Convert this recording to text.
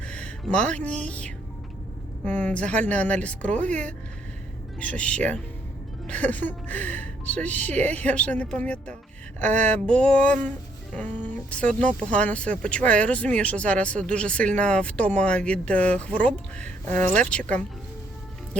Магній, загальний аналіз крові. І що ще? Що ще? Я вже не пам'ятаю. Бо все одно погано себе почуваю. Я розумію, що зараз дуже сильна втома від хвороб Левчика.